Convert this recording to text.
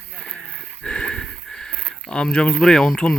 Amcamız buraya 10 ton.